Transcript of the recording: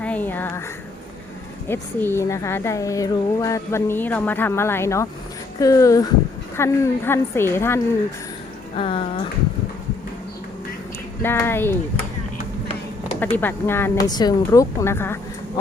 ให้ FC นะคะ ได้รู้ว่าวันนี้เรามาทำอะไรเนาะคือท่านเสท่าน ได้ ปฏิบัติงานในเชิงรุกนะคะ